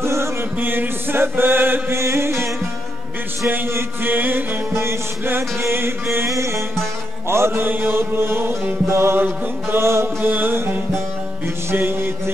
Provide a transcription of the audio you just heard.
Bir sebebi, bir şey yitirmişler gibi arıyorum dalgın dalgın, bir şey.